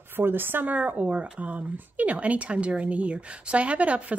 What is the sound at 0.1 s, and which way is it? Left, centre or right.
Speech, right.